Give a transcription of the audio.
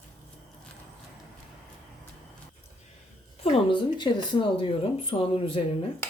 Tavamızın içerisine alıyorum soğanın üzerine.